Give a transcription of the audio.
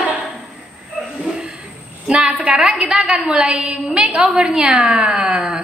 Nah, sekarang kita akan mulai makeovernya.